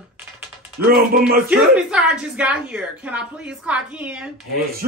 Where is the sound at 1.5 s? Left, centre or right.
Centre.